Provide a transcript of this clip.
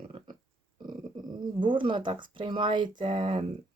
Бурно так сприймаєте.